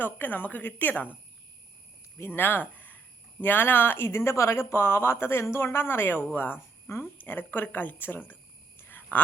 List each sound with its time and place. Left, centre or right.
0.0 s a woman's voice: left
2.1 s speech: left
8.8 s a sound: left